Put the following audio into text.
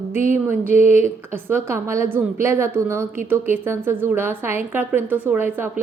अगदी म्हणजे असं कामाला जुंपल्या जातो ना की तो केसांचा जुडा सायंकाळपर्यंत सोडायचा आपल्या.